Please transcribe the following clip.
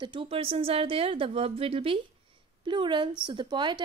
The two persons are there, the verb will be plural. So the poet